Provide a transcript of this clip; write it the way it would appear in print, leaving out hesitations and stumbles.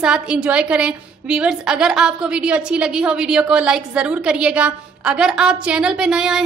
साथ इंजॉय करें। व्यूअर्स, अगर आपको वीडियो अच्छी लगी हो, वीडियो को लाइक ज़रूर करिएगा। अगर आप चैनल पे नए आए।